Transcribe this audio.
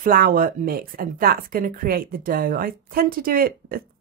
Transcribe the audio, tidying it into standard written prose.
Flour mix, and that's going to create the dough. I tend to do it